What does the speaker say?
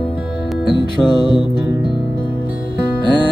And trouble.